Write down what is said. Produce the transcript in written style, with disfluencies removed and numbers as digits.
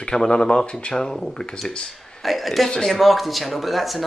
Become another marketing channel, or because it's definitely a marketing channel, but that's another.